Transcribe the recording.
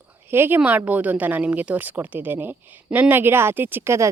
ಹೇಗೆ ಮಾಡ್ಬೋದು ಅಂತ ನಾನು ನಿಮಗೆ ತೋರಿಸ್ಕೊಡ್ತಿದ್ದೇನೆ. ನನ್ನ ಗಿಡ ಅತಿ ಚಿಕ್ಕದಾದ.